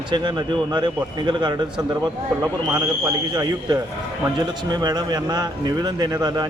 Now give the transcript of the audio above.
पंचगंगा नदी होणारे botanical garden संदर्भात कोल्हापूर महानगरपालिकेचे आयुक्त मंजुलक्ष्मी मॅडम यांना निवेदन देण्यात आलं.